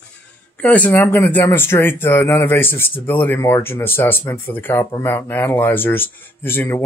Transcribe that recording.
Okay, so now I'm going to demonstrate the non-invasive stability margin assessment for the Copper Mountain analyzers using the